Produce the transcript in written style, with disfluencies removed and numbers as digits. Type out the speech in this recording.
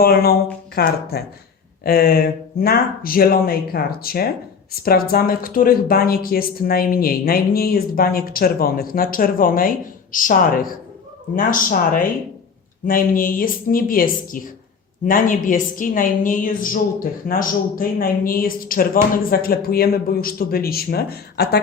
Wolną kartę. Na zielonej karcie sprawdzamy, których baniek jest najmniej. Najmniej jest baniek czerwonych. Na czerwonej szarych. Na szarej najmniej jest niebieskich. Na niebieskiej najmniej jest żółtych. Na żółtej najmniej jest czerwonych. Zaklepujemy, bo już tu byliśmy. A tak.